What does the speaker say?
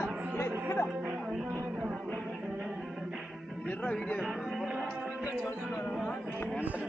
Video.